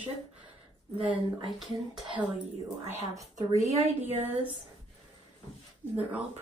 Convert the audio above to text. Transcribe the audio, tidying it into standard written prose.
Then I can tell you. I have three ideas. And they're all